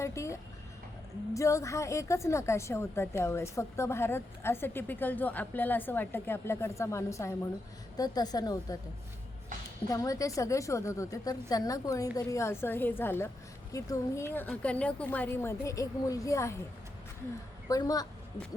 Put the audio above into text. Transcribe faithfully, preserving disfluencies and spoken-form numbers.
जग हा एकच नकाशा होता त्यावेळेस. फक्त भारत असं टिपिकल जो आपल्याला असं वाटतं की आपल्याकडचा माणूस आहे म्हणून, तर तसं नव्हतं ते. त्यामुळे ते सगळे शोधत होते. तर त्यांना कोणीतरी असं हे झालं की तुम्ही कन्याकुमारीमध्ये एक मुलगी आहे, पण मग.